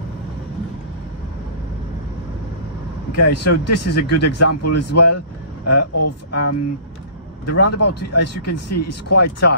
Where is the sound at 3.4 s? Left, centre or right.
Left.